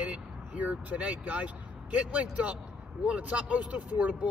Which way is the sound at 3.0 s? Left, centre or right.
Right.